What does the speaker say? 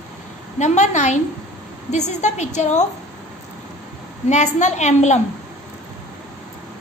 Number 9. This is the picture of national emblem.